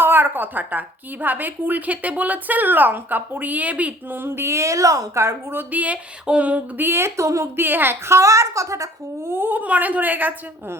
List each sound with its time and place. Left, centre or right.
0.0 s a woman's voice: right
4.1 s a woman's voice: right
5.7 s a woman's voice: right
6.2 s a sound: right
6.7 s a woman's voice: right
7.5 s a woman's voice: right
8.0 s speech: right
9.2 s a woman's voice: right